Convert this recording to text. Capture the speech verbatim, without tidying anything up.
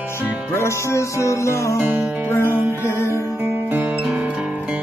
She brushes her long brown hair.